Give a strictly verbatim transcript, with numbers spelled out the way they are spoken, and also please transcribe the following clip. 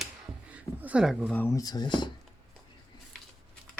Zareagowało mi, co jest.